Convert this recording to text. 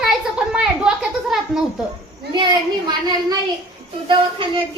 म्हणायचं पण माझ्या डोक्यातच राहत नव्हतं. मी म्हणाल नाही, तू दवाखान्यात.